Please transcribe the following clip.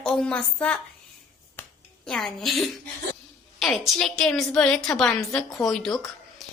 Olmazsa yani. Evet, çileklerimizi böyle tabağımıza koyduk.